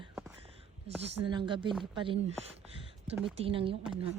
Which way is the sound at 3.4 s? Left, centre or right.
Centre.